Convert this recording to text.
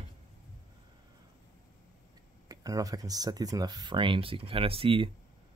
I don't know if I can set these in the frame so you can kind of see.